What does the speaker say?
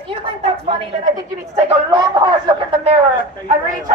If you think that's funny, then I think you need to take a long, hard look in the mirror and really.